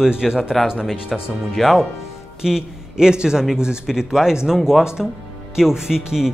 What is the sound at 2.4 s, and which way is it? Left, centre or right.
A man's voice, centre.